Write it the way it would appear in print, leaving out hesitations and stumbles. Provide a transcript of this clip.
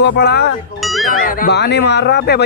हुआ पड़ा, बहाने मार रहा पे।